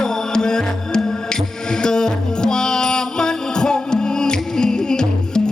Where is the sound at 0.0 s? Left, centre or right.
Left.